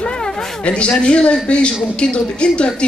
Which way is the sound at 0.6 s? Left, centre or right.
Left.